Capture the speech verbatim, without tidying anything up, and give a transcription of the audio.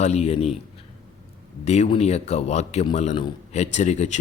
అని దేవుని యొక్క వాక్యం మనలను హెచ్చరిక.